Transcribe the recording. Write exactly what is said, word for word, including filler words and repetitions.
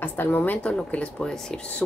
Hasta el momento lo que les puedo decir.